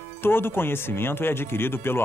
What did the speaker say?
Todo conhecimento é adquirido pelo